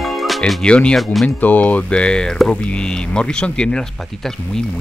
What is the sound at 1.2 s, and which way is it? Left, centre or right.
Speech, left.